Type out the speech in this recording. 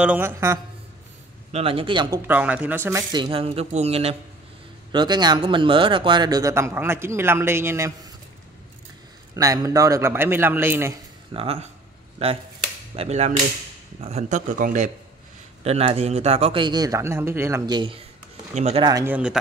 Luôn á ha. Nên là những cái dòng cúc tròn này thì nó sẽ mắc tiền hơn cái vuông nha anh em. Rồi cái ngàm của mình mở ra qua ra được là tầm khoảng là 95 ly nha anh em. Này mình đo được là 75 ly này. Đó. Đây, 75 ly. Đó, hình thức rồi còn đẹp. Trên này thì người ta có cái rãnh không biết để làm gì. Nhưng mà cái đây là như người ta.